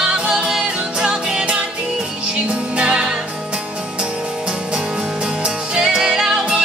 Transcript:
I'm a little drunk and I need you now. Said I